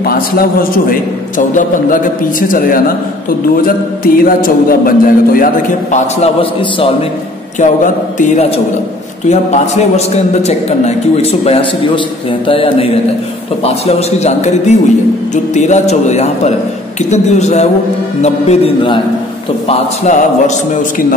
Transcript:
पाछला वर्ष जो है 14-15 के पीछे चले जाना तो 2013-14 बन जाएगा। तो याद रखिए पाछला वर्ष इस साल में क्या होगा, 13-14। तो यहाँ पाछले वर्ष के अंदर चेक करना है कि वो 182 दिवस रहता है या नहीं रहता है। तो पाछला वर्ष की जानकारी दी हुई है जो 13-14 यहाँ पर है, कितने दिवस रहा है वो 90 दिन रहा है। तो पाछला वर्ष में उसकी